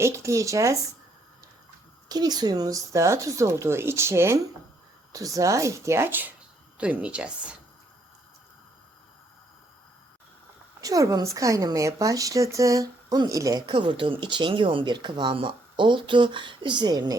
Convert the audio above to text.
Ekleyeceğiz. Kemik suyumuzda tuz olduğu için tuza ihtiyaç duymayacağız. Çorbamız kaynamaya başladı. Un ile kavurduğum için yoğun bir kıvamı oldu. Üzerine